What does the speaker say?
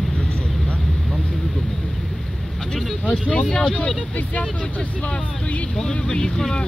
300, так? Нам це відомо. А чому 10 числа стоїть, коли виїхала.